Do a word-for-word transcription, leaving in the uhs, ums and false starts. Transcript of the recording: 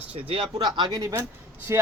আসছে। যে আপুরা আগে নেবেন সে।